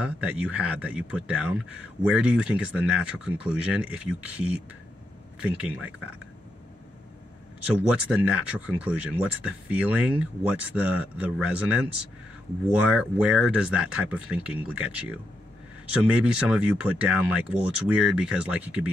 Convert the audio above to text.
That you had, that you put down, where do you think is the natural conclusion if you keep thinking like that? So what's the natural conclusion? What's the feeling? What's the resonance? Where does that type of thinking get you? So maybe some of you put down like, well, it's weird because like you could be